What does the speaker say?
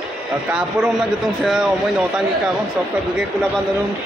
Kapor émna gítung sé homoi 9ta gíkabong, sokké gígekula ba nolum.